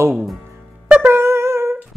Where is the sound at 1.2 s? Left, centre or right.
Right.